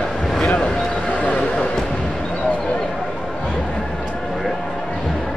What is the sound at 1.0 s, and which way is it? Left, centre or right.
Music, left.